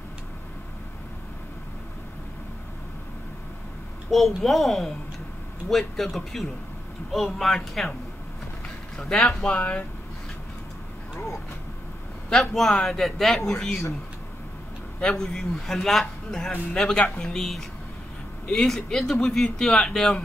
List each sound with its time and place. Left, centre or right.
4.1 s speech: centre
8.9 s a man's voice: centre
9.5 s speech: left
12.3 s a man's voice: centre
15.1 s a man's voice: centre